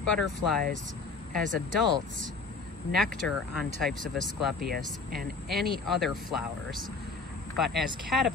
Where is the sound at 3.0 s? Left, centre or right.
Centre.